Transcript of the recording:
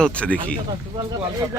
হচ্ছে দেখি।